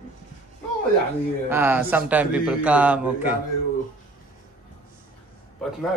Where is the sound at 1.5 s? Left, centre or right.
Centre.